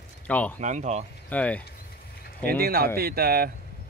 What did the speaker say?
哦，南投，哎，园丁老弟的。